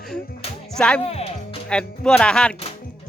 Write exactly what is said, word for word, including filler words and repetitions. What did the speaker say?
สาย ไอ้บัวดาหาน.